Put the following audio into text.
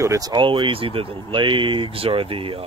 It's always either the legs or the